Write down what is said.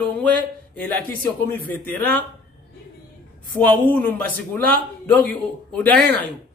Longwe elakisi okomi vétéran fwaunu mbasikula, donc odaye na yo.